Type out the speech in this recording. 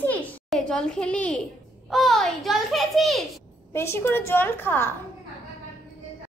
জল খেলি? ওই জল খেয়েছিস? বেশি করে জল খা।